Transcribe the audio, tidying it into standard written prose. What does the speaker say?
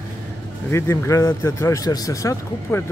Vidim, gledate tražite, jer se sad kupuje.